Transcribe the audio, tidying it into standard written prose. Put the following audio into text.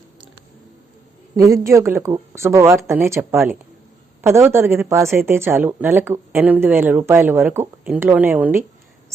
నిరుద్యోగులకు శుభవార్తనే చెప్పాలి. 10వ తరగతి పాస్ అయితే చాలు, నెలకు 8,000 రూపాయల వరకు ఇంట్లోనే ఉండి.